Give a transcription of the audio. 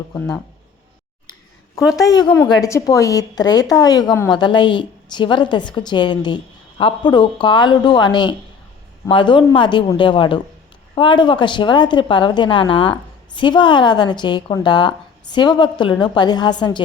కోరుకుందాం. కృతయుగము గడిచిపోయి త్రేతాయుగం మొదలై చివరి దశకు చేరింది. అప్పుడు కాలుడు అనే మదోన్మాది ఉండేవాడు. వాడు ఒక శివరాత్రి పర్వదినాన శివ ఆరాధన చేయకుండా శివభక్తులను పరిహాసం.